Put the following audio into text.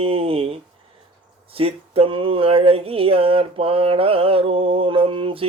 சித்தம் அழகியார் பாடாரோ நம்.